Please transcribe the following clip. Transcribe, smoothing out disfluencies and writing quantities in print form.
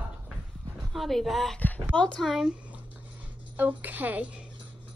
I'll be back. All time. Okay.